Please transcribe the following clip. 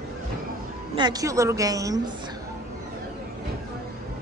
Yeah, cute little games.